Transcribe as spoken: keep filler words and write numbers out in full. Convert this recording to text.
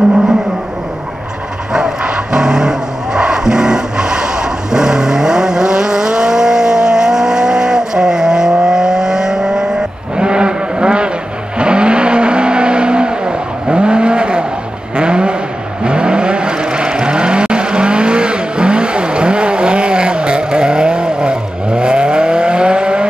(no speech)